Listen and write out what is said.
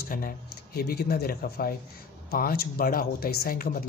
करना है। A B कितना दे रखा 5, 5 बड़ा होता है, इस साइन का मतलब।